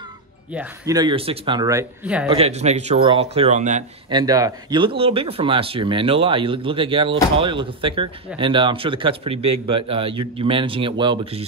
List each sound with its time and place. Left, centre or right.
0.5 s speech: centre
2.2 s speech: centre